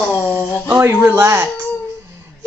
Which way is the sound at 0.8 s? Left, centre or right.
Right.